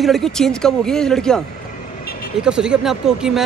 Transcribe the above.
लड़कियों चेंज कब होगी ये लड़कियाँ? ये कब सोचेगी अपने आप को कि मैं।